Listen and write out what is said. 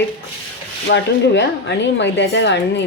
वाटून घेऊया आणि मैद्याच्या गाळणीने.